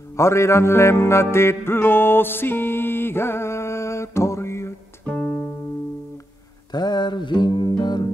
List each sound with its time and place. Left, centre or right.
0.2 s music: left
5.0 s music: centre
6.7 s music: left